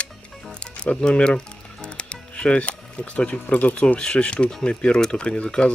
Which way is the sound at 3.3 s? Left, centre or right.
Left.